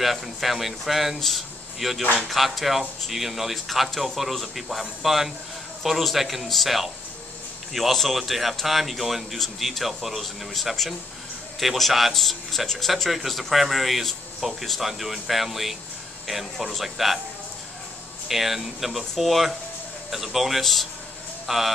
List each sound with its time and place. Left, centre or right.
0.0 s speech: centre
18.3 s speech: centre